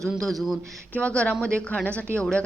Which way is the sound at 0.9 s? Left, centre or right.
Centre.